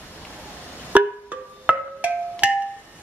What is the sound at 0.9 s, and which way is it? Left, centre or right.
Music, right.